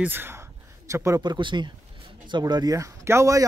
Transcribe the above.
छप्पर उप्पर कुछ नहीं, सब उड़ा दिया। क्या हुआ?